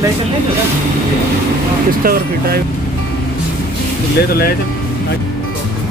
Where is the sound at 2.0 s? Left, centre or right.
Right.